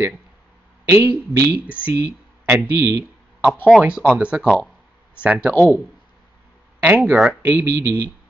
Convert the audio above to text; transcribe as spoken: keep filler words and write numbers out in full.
A, B, C, and D are points on the circle, center O. Angle A B D.